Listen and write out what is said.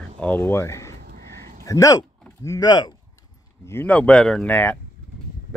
All the way. No, no. You know better than that.